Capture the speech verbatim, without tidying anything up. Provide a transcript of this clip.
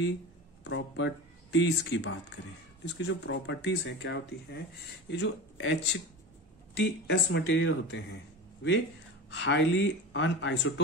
Properties की बात करें, इसकी जो प्रॉपर्टीज हैं क्या होती हैं, ये जो H T S material होते हैं वे हाईली अनआइसोटोपिक।